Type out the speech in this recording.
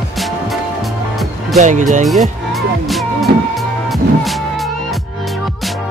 जाएंगे जाएंगे।